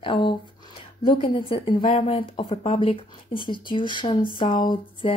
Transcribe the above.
of looking at the environment of a public institution through the